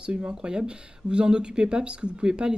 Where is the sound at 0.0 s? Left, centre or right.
Right.